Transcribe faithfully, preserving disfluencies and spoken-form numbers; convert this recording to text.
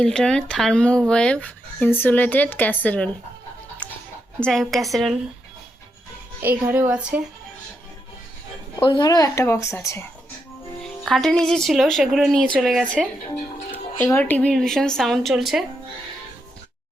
মিল্টনের থার্মোওয়েভ insulated casserole. যাই হোক, casserole এই ঘরেও আছে, ওই ঘরেও একটা বক্স আছে। খাটের নিচে ছিল, সেগুলো নিয়ে চলে গেছে। এই ঘরে টিভির ভীষণ সাউন্ড চলছে।